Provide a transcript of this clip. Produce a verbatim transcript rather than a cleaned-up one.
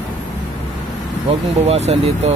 Huwag mong bawasan dito.